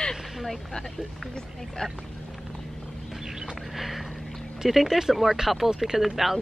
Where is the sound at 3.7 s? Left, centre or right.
Centre.